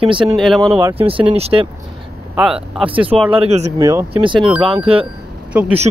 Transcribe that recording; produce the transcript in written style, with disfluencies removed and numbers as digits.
Kimisinin elemanı var. Kimisinin işte aksesuarları gözükmüyor. Kimisinin rankı çok düşük.